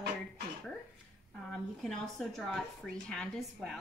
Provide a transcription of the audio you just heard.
Colored paper. You can also draw it freehand as well.